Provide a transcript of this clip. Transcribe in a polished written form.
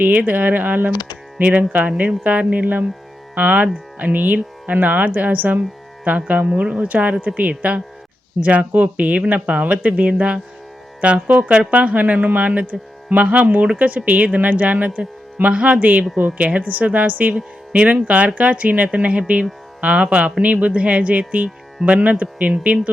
भेद अर आलम। निरंकार निर्बिकार निर्लंभ, आद अनील अनाद असंभ। ताका मूढ़ उचारत भेदा, जाको भेव न पावत बेदा। ताको कर पाहन अनुमानत, महामूढ़ कछु भेद न जानत। महादेव को कहत सदाशिव, निरंकार का चीनत नहिं भिव। आप आपनी बुध है जेती, बरनत भिन्न भिन्न।